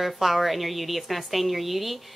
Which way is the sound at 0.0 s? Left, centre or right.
Centre.